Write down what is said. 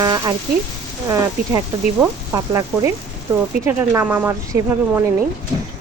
আর কি পিঠা একটা দিব পাতলা করে। তো পিঠাটার নাম আমার সেভাবে মনে নেই।